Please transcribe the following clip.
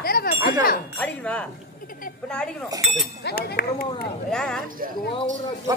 அடிக்கணுமா? இப்ப நான் அடிக்கணும். ஏன்?